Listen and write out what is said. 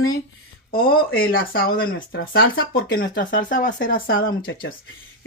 O el asado de nuestra salsa, porque nuestra salsa va a ser asada, muchachas.